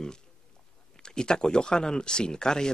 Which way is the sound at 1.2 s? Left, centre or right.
Left.